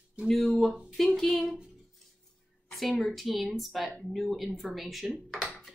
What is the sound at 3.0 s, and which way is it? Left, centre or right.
A woman's voice, centre.